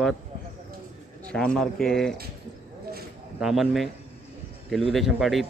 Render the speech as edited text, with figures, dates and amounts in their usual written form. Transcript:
चारमीनार के दामन में तेलुगु देशम पार्टी।